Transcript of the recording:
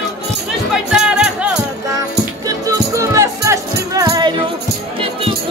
Vou respeitar a roda que tu começaste primeiro, que tu.